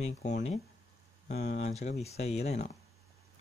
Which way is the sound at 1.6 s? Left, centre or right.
Left.